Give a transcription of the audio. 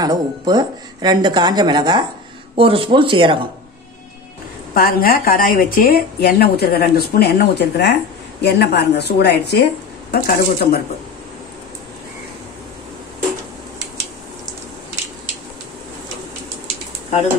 அளவு உப்பு, 2 காஞ்ச மிளகாய், 1 ஸ்பூன் சீரகம். பாருங்க, கடாய் வச்சு எண்ணெய் ஊற்றிருக்கேன். 2 ஸ்பூன் எண்ணெய் ஊற்றிருக்கிறேன். எண்ணெய் பாருங்க சூடாயிடுச்சு. இப்போ கடுகு உளுத்தம் பருப்பு, கடுகு.